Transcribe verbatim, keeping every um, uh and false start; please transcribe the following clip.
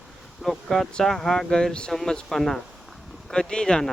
लोकांचा हा गैरसमजपणा कधी जाणार?